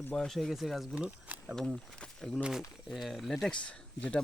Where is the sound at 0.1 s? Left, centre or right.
Centre.